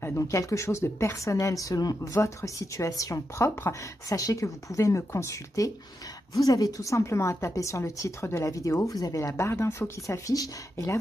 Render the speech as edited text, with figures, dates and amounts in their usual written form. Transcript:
donc quelque chose de personnel selon votre situation propre, sachez que vous pouvez me consulter. Vous avez tout simplement à taper sur le titre de la vidéo, vous avez la barre d'infos qui s'affiche et là,